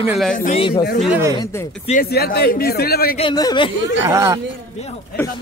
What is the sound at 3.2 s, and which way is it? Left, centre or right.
Speech, centre.